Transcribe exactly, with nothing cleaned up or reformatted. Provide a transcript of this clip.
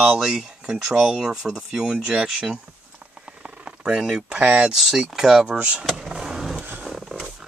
Holley controller for the fuel injection. Brand new pads, seat covers.